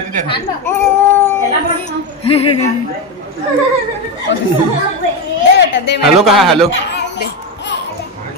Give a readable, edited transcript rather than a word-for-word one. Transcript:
दे बेटा, दे। हेलो कहा, हेलो। दे।